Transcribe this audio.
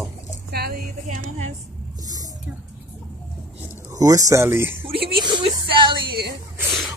Sally the camel has. Who is Sally? What do you mean, who is Sally?